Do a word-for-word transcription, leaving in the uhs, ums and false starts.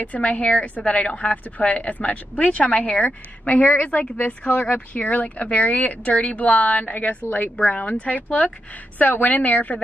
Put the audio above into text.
In my hair so that I don't have to put as much bleach on my hair. My hair is like this color up here, like a very dirty blonde, I guess light brown type look. So went in there for